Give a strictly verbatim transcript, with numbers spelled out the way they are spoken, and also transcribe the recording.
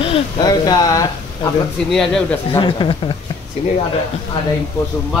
Saya bisa upload sini aja udah senang kan. Sini ada ada info Sumba.